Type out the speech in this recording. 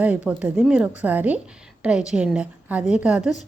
అయిపోతుంది. మీరు ఒకసారి ట్రై చేయండి. అదే కాదు.